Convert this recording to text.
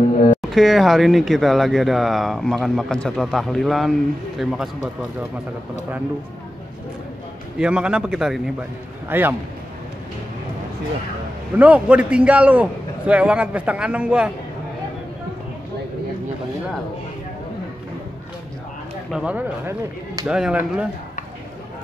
Oke, hari ini kita lagi ada makan-makan setelah tahlilan. Terima kasih buat warga masyarakat Pondok Randu. Ya, makan apa kita hari ini, Mbak? Ayam. Beno, gue ditinggal lu. Suwe banget pesta enam gua. Udah, yang lain dulu.